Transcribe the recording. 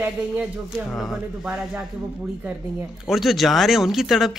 रह गई हैं जो कि हम लोगों ने दोबारा जाके वो पूरी करनी है। और जो जा रहे हैं उनकी तड़प।